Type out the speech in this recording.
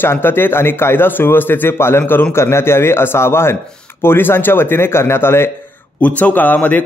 शांततेत आणि कायदा सुव्यवस्थेचे पालन करून करण्यात यावे असं आवाहन पोलिसांच्या वतीने करण्यात आलंय. उत्सव काळामध्ये.